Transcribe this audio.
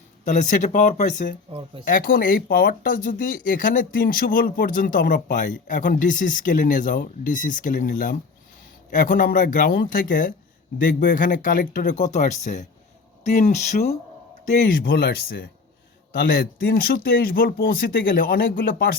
তাহলে সেটে পাওয়ার পাইছে। পাওয়ার পাইছে। এখন এই পাওয়ারটা যদি এখানে 300 ভোল্ট পর্যন্ত আমরা পাই, এখন ডিসি স্কেলে নিয়ে যাও, ডিসি স্কেলে নিলাম। এখন আমরা গ্রাউন্ড থেকে দেখব এখানে কালেক্টরে কত আসছে, 323 ভোল্ট আসছে। তাহলে 323 ভোল্ট পৌঁছতে গেলে অনেকগুলো পার্টস।